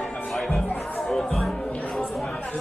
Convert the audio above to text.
And buy them all done.